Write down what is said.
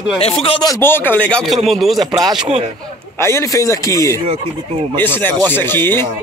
É fogão duas bocas, legal que todo mundo usa, é prático. Aí ele fez aqui esse negócio aqui.